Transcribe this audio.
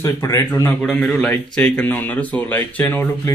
So ఇప్పుడు రేట్లు ఉన్నా కూడా మీరు లైక్ చేయకుండా ఉన్నారు. సో లైక్ చేయని వాళ్ళు ప్లీజ్.